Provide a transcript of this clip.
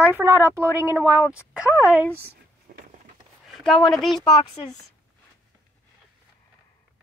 Sorry for not uploading in a while. It's cause I got one of these boxes.